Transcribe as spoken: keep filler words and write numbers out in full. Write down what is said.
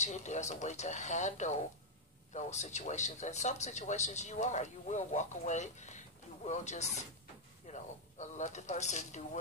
There's a way to handle those situations. And some situations you are. You will walk away. You will just, you know, let the person do what.